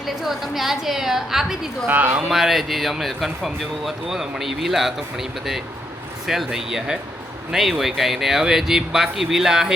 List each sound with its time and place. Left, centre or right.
0.2 s speech: centre
1.9 s speech: right
2.3 s speech: centre